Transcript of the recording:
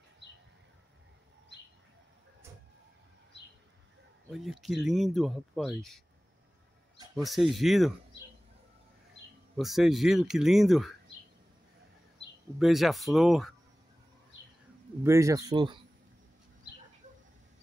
Olha que lindo, rapaz. Vocês viram? Vocês viram que lindo? O beija-flor. O beija-flor.